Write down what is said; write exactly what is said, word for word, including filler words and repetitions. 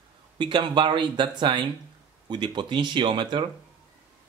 We can vary that time with the potentiometer.